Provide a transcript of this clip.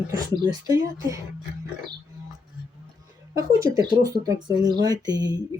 Точно буде стояти. А хочете, просто так заливайте і.